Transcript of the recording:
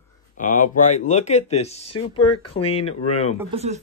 All right, look at this super clean room.